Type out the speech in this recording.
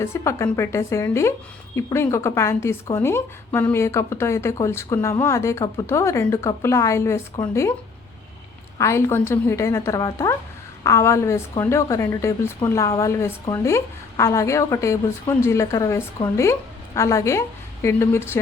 పక్కన పెట్టేసేయండి. ఇప్పుడు ఇంకొక ప్యాన్ తీసుకొని మనం ఏ కప్పుతో అయితే కొలుచుకున్నామో అదే కప్పుతో 2 కప్పుల ఆయిల్ వేసుకోండి. ఆయిల్ కొంచెం హీట్ అయిన తర్వాత ఆవాలు వేసుకోండి. ఒక 2 టేబుల్ స్పూన్ల ఆవాలు వేసుకోండి. అలాగే 1 టేబుల్ స్పూన్ జీలకర్ర వేసుకోండి. అలాగే ఎండుమిర్చి.